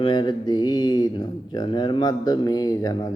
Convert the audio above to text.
দিন অর্জনের মাধ্যমে জানা।